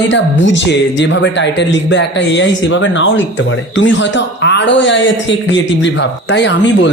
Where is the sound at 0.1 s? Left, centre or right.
Left.